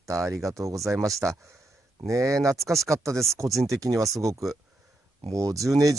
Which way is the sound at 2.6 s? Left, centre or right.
Centre.